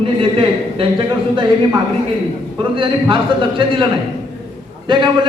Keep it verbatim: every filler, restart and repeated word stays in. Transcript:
नेते आहेत, त्यांच्याकडे सुद्धा हे मी मागणी केली, परंतु त्यांनी फारसं लक्ष दिलं नाही. ते काय बोलले?